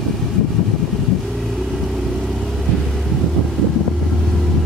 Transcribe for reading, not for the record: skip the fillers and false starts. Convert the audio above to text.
(no speech)